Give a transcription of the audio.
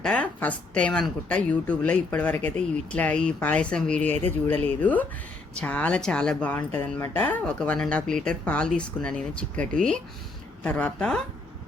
First time అనుకుంటా యూట్యూబ్లో ఇప్పటివరకు అయితే ఇట్లా ఈ పాయసం వీడియో అయితే చూడలేదు. చాలా చాలా బాగుంటుంది అనమాట. ఒక 1.5 లీటర్ పాలు తీసుకున్నాను నేను చిక్కటివి. తర్వాత